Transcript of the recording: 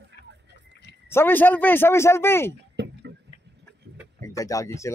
Sabi selfie, sabi selfie. Nagja-jogging sila.